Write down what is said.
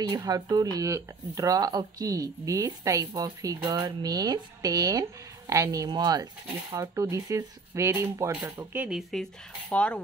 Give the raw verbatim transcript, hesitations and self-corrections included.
You have to draw a key. This type of figure means ten animals. You have to, this is very important, okay? This is for.